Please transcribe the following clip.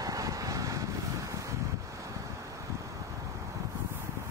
(no speech)